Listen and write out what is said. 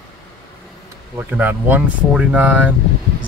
Looking at 149.